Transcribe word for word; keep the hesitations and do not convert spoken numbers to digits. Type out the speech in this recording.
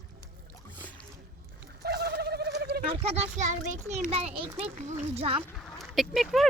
Arkadaşlar bekleyin, ben ekmek bulacağım. Ekmek var.